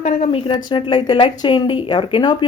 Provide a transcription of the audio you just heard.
కనుక మీకు నచ్చినట్లయితే లైక్ చేయండి, ఎవరికైనా.